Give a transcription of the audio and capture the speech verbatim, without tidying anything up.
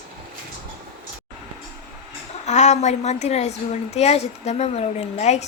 આ અમારી માનતીના રેસીપી બની તૈયાર છે. તો તમે મારા વિડીયોને લાઈક.